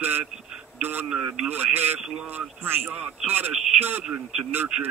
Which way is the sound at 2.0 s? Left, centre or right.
Centre.